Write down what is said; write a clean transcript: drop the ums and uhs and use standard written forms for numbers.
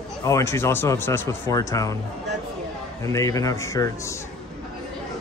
Oh, and she's also obsessed with 4Town. And they even have shirts.